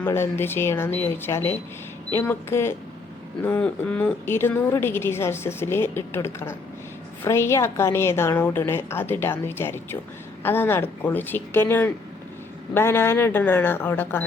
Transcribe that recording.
നമ്മൾ എന്ത് ചെയ്യണമെന്ന് ചോദിച്ചാൽ നമുക്ക് 200 ഡിഗ്രി സെൽഷ്യസിൽ ഇട്ടുകൊടുക്കണം. ഫ്രൈ ആക്കാൻ ഏതാണോ ഇടണേ അതിടാമെന്ന് വിചാരിച്ചു. അതാ നടക്കുള്ളൂ. ചിക്കന് ബനാന ഇടണതാണ് അവിടെ.